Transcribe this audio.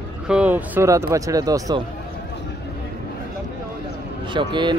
खूबसूरत बछड़े दोस्तों, शौकीन।